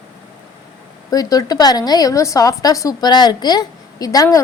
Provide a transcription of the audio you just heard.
போய் தொட்டு பாருங்கள், எவ்வளோ சாஃப்டாக சூப்பராக இருக்குது. இதாங்க.